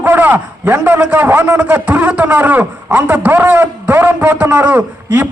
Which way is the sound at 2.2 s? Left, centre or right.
Right.